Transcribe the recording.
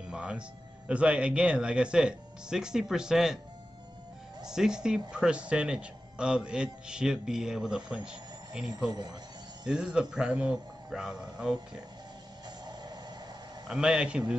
Mons. It's like, again, like I said, 60% percentage of it should be able to flinch any Pokemon. This is a Primal Groudon. Okay. I might actually lose.